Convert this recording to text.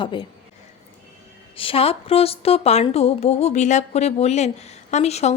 হবে। শাপগ্রস্ত পাণ্ডু বহু বিলাপ করে বললেন, আমি।